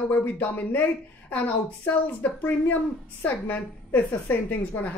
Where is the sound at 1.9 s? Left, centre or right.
Left.